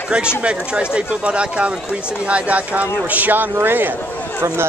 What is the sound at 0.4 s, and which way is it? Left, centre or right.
Speech, centre.